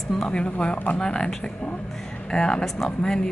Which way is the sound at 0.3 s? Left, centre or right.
Left.